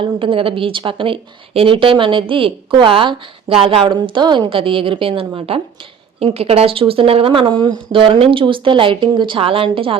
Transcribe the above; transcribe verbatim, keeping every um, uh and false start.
ఉంటుంది కదా బీచ్ పక్కన, ఎనీ టైం అనేది ఎక్కువ గాలి రావడంతో ఇంకా అది ఎగిరిపోయింది అనమాట. ఇంక ఇక్కడ చూస్తున్నారు కదా, మనం దూరం నుంచి చూస్తే లైటింగ్ చాలా అంటే చాలా.